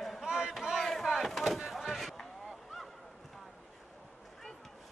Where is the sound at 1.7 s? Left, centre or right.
Centre.